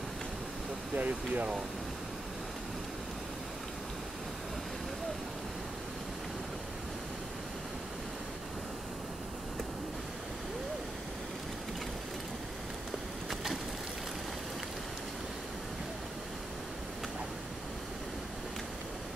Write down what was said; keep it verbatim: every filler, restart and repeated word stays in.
Sot tiayo fiero.